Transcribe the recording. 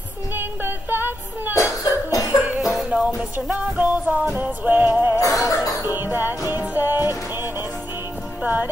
But that's not so clear. No, Mr. Noggle's on his way. Me that he'd stay in his seat, but.